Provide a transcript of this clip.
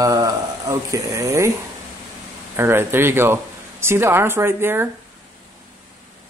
Okay. Alright, there you go. See the arms right there?